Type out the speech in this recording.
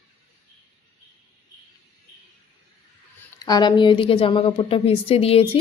আর আমি ওইদিকে জামা কাপড়টা ভিজতে দিয়েছি।